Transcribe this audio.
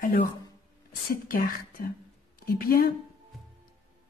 Alors, cette carte, eh bien,